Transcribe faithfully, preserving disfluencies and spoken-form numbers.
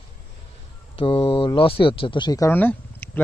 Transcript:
তো লসই হচ্ছে। তো সেই কারণে।